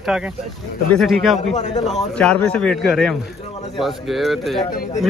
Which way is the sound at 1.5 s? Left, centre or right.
Left.